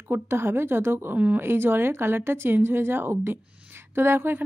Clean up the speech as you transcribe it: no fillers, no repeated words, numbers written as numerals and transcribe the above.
করতে হবে যত এই জলের কালারটা চেঞ্জ হয়ে যাওয়া অবধি। তো দেখো, এখানে।